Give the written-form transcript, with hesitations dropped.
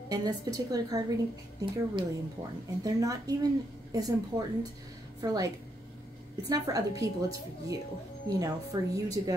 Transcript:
In this particular card reading, I think are really important. And they're not even as important for like, it's not for other people, it's for you, you know, for you to go.